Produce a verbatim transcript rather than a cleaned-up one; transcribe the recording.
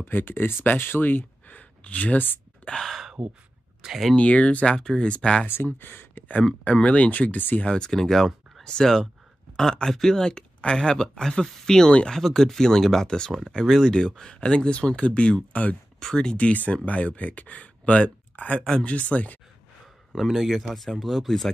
Especially just uh, ten years after his passing. I'm, I'm really intrigued to see how it's gonna go. So I, I feel like I have a, I have a feeling, I have a good feeling about this one. I really do. I think this one could be a pretty decent biopic, but I, I'm just like, let me know your thoughts down below. Please like.